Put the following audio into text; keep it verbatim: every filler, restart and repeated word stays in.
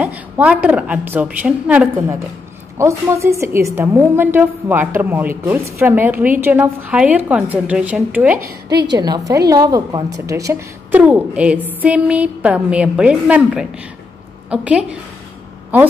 Water absorption നടക്കുന്നത്. Osmosis is the movement of water molecules from a region of higher concentration to a region of a lower concentration through a semi permeable membrane. Okay.